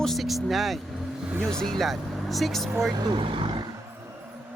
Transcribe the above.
269. New Zealand, 642.